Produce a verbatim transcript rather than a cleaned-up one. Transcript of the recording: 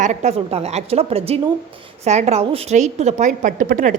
டேரெக்டாக சொல்லிட்டாங்க. ஆக்சுவலாக பிரஜினும் சாண்ட்ராவும் straight to the point பட்டு பட்டு நடிச்சு.